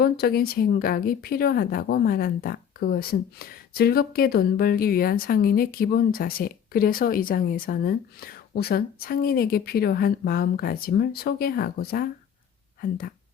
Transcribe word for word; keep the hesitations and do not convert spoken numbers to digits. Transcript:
기본적인 생각이 필요하다고 말한다. 그것은 즐겁게 돈 벌기 위한 상인의 기본 자세. 그래서 이 장에서는 우선 상인에게 필요한 마음가짐을 소개하고자 한다.